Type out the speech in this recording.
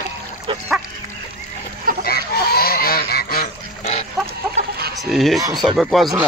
Desse jeito não sobra quase nada.